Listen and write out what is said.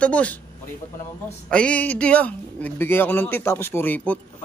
Ito, boss. Kuripot mo naman, boss. Ay, di ah. Nagbigay ako ng tip tapos kuripot.